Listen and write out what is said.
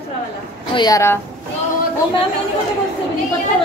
ओ यारा। ओ मैम, इनको तो।